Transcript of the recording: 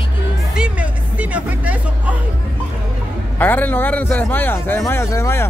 Sí me afecta eso. Ay. Agárrenlo, agárrenlo, se desmaya, se desmaya, se desmaya.